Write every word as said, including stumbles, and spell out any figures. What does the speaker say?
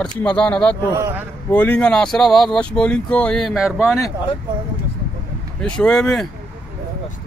मजा नदात बॉलिंग नासरा बात वश बॉलिंग को ये मेहरबान है, ये शोएब है।